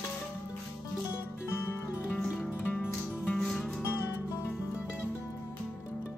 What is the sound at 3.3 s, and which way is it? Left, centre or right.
Music, centre.